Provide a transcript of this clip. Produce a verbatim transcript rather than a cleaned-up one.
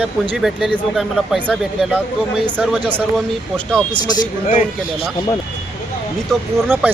पुंजी भेटलेली, जो काय मला पैसा भेटलेला, तो मी सर्वच्या सर्व मी पोस्टा ऑफिसमध्ये गुंतवणूक केलेला. मी तो पूर्ण पैसा.